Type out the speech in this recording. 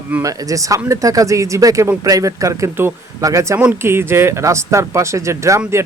যে সামনে থাকা যে ইজি বাইক এবং প্রাইভেট কার কিন্তু লাগাচ্ছে। এমনকি যে রাস্তার পাশে যে ড্রাম দিয়ে।